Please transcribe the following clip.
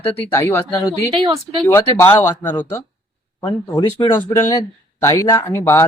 तर ती ताई वाचणार होती कोणत्याही हॉस्पिटल किंवा ते बाळ वाचणार होतं, पण होली स्पिरिट हॉस्पिटलने ताईला आणि बाळाला.